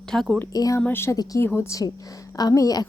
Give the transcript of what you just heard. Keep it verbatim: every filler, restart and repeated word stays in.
ঠাকুর, এ আমার সাথে কি হচ্ছে? আমি।